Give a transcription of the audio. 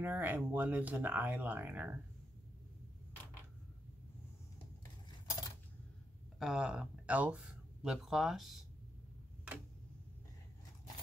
And one is an eyeliner. E.l.f. lip gloss.